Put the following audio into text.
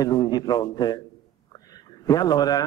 Lui di fronte. E allora